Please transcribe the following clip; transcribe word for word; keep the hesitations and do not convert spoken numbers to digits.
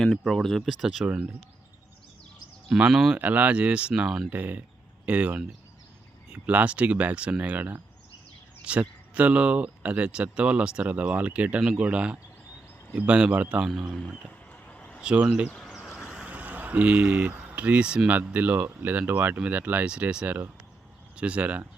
నేను ఇప్పుడు ఒకటి చూపిస్తా చూడండి. మనం ఎలా జీవిస్తున్నామంటే, ఇదిగోండి ఈ ప్లాస్టిక్ బ్యాగ్స్ ఉన్నాయి కదా, చెత్తలో అదే చెత్త వాళ్ళు వస్తారు కదా, వాళ్ళకి వేయటానికి కూడా ఇబ్బంది పడతా ఉన్నాం అనమాట. చూడండి, ఈ ట్రీస్ మధ్యలో లేదంటే వాటి మీద ఎట్లా ఇసిరేసారో చూసారా?